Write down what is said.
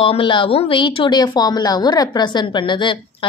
ஃபார்முலாவும் வெயிட்டுடைய ஃபார்முலாவும் represent பண்ணுது.